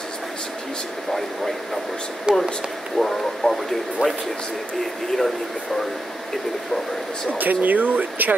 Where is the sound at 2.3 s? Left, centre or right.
Right.